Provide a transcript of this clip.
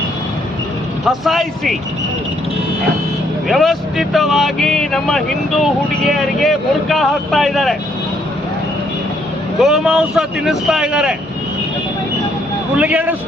ಫಸಾಯಿಸಿ ವ್ಯವಸ್ಥಿತವಾಗಿ ನಮ್ಮ ಹಿಂದೂ ಹುಡುಗಿಯರಿಗೆ ಬುರ್ಕಾ ಹಾಕ್ತಾ ಇದ್ದಾರೆ, ಗೋಮಾಂಸ ತಿನ್ನಿಸ್ತಾ ಇದ್ದಾರೆ, ಕುಲಗೆಡಿಸ್ತಾ.